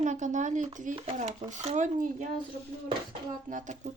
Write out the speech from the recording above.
На каналі Твій Оракул. Сьогодні я зроблю розклад на таку